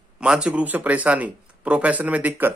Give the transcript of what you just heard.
मानसिक रूप से परेशानी, प्रोफेशन में दिक्कत।